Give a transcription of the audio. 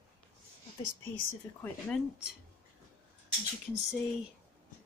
Of this piece of equipment. As you can see,